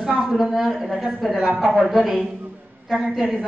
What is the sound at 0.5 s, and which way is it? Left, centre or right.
A woman's voice, centre.